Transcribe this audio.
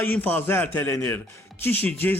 İnfazı ertelenir. Kişi